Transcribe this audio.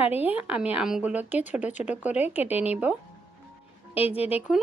ছাড়িয়ে আমি আমগুলোকে ছোট ছোট করে কেটে নিব। এই যে দেখুন,